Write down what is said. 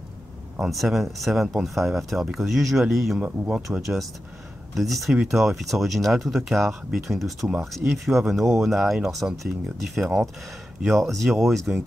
and 7.5 after, because usually you want to adjust the distributor, if it's original to the car, between those two marks. If you have an 009 or something different, your zero is going